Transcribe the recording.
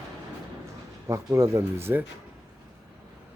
Bak burada müze.